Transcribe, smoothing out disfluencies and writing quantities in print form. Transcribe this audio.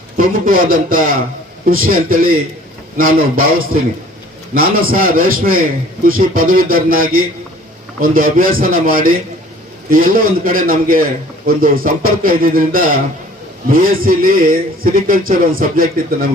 ಪ್ರಮುಖವಾದಂತ ಕೃಷಿ ಅಂತೇಳಿ ನಾನು ಭಾವಿಸ್ತೀನಿ. ನಾನು ಸಹ ರೇಷ್ಮೆ ಕೃಷಿ ಪದವೀಧರನಾಗಿ ಒಂದು ಅಭ್ಯಾಸನ ಮಾಡಿ, ಎಲ್ಲೋ ಒಂದು ಕಡೆ ನಮಗೆ ಒಂದು ಸಂಪರ್ಕ ಇದ್ದಿದ್ರಿಂದ BScಲಿ ಸಿರಿಕಲ್ಚರ್ ಒಂದು ಸಬ್ಜೆಕ್ಟ್ ಇತ್ತು ನಮ್ಗೆ.